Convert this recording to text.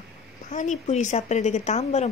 பானிபூரி சாப்பிட்றதுக்கு தாம்பரம்.